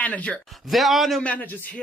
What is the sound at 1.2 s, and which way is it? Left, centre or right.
Speech, left.